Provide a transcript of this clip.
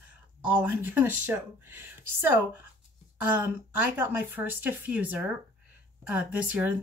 all I'm going to show. So I got my first diffuser this year.